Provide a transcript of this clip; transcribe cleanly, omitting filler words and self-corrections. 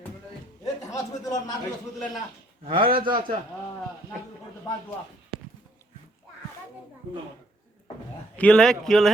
হ্যাঁ, আচ্ছা, আচ্ছা। কি হলে, কি হলে?